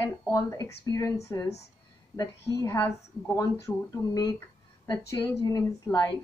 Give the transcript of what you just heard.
And all the experiences that he has gone through to make the change in his life.